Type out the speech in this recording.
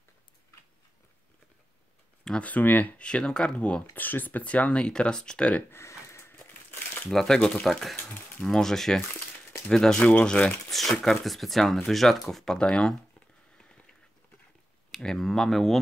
A w sumie 7 kart było. 3 specjalne i teraz 4. Dlatego to tak może się wydarzyło, że 3 karty specjalne dość rzadko wpadają. Mamy.